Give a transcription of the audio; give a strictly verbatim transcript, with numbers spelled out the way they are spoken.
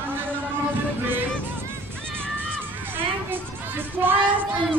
And it requires a